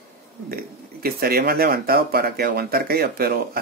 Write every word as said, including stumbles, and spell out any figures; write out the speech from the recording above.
De, que estaría más levantado para que aguantar caída, pero.